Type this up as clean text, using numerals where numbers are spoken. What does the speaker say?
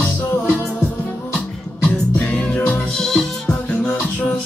So you're dangerous, I cannot trust.